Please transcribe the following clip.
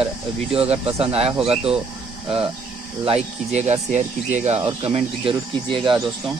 Video अगर पसंद आया होगा तो लाइक कीजिएगा, शेयर कीजिएगा और कमेंट जरूर कीजिएगा दोस्तों।